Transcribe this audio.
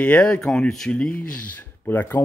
C'est elle qu'on utilise pour la